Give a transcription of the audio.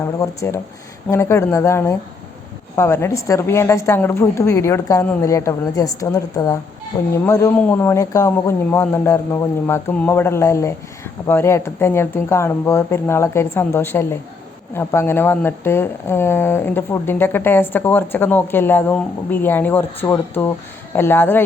അവിടെ കുറച്ച് നേരം ഇങ്ങനെ കിടന്നതാണ്. അപ്പോൾ അവരെ ഡിസ്റ്റർബ് ചെയ്യേണ്ട വെച്ചിട്ട് അങ്ങോട്ട് പോയിട്ട് വീഡിയോ എടുക്കാനൊന്നും നിന്നില്ല കേട്ടോ. ഇവിടുന്ന് ജസ്റ്റ് ഒന്ന് എടുത്തതാണ്. കുഞ്ഞുമ്മ ഒരു 3 മണിയൊക്കെ ആകുമ്പോൾ കുഞ്ഞുമ്മ വന്നിട്ടുണ്ടായിരുന്നു. കുഞ്ഞുമ്മക്ക് ഉമ്മ ഇവിടെ ഉള്ളതല്ലേ, അപ്പോൾ അവരെ ഏട്ടത്തെ അനിയത്തെയും കാണുമ്പോൾ പെരുന്നാളൊക്കെ ഒരു സന്തോഷമല്ലേ. അപ്പോൾ അങ്ങനെ വന്നിട്ട് എന്റെ ഫുഡിന്റെ ഒക്കെ ടേസ്റ്റൊക്കെ കുറച്ചൊക്കെ നോക്കി, എല്ലാതും ബിരിയാണി കുറച്ച് കൊടുത്തു. വല്ലാതെ.